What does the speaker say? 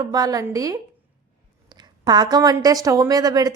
రుబ్బాలండి. పాకం అంటే స్టవ్ మీద పెడితే.